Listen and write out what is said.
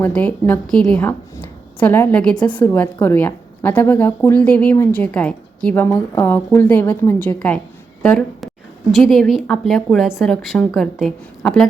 मध्ये नक्की लिहा. चला लगेचच सुरुवात करूया. आता बघा, कुलदेवी म्हणजे काय किंवा मग कुलदैवत म्हणजे काय, तर जी देवी आपल्या कुळाचं रक्षण करते, आपल्या.